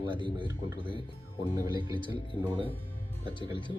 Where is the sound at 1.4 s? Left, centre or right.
Left.